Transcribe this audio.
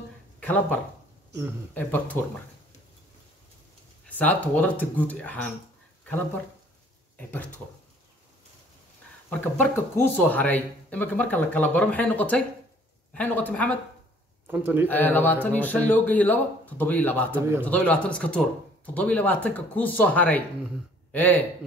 Kala bar ee bartuur. Marka xisaabta wadarta guud ee ahaan kala bar ee bartuur. Marka barka kuu soo haray iminka marka la kala baro maxay noqotay? Maxay noqotay, Maxamed? 50 25 loo geeyey 2, 27. 27 iska tuur. 27-ka kuu soo haray ee.